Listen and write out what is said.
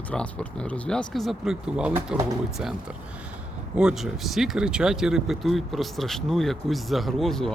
Транспортної розв'язки запроєктували торговий центр. Отже, всі кричать і репетують про страшну якусь загрозу.